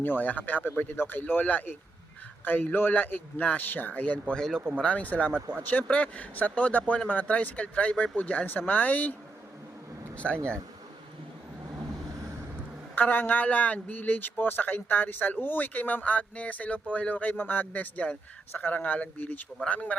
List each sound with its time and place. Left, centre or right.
0.0 s a man's voice: left
4.4 s speech: centre
4.8 s a man's voice: centre
10.2 s speech: centre
13.0 s a man's voice: left